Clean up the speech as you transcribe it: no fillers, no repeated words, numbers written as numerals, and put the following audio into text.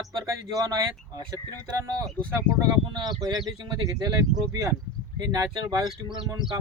प्रकारचे जीवाणू आहेत. शेतकरी मित्रांनो, दुसरा प्रोडक्ट आपण पहिल्या ड्रेसिंगमध्ये घेतलेला आहे प्रोबियन. हे नॅचरल बायोस्टिम्युलंट म्हणून काम.